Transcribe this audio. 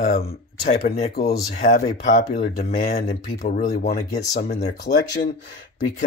type of nickels have a popular demand and people really want to get some in their collection because